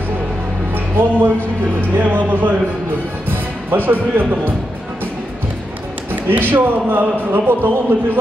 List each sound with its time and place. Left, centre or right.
0.7 s a man's voice: right
6.3 s a man's voice: right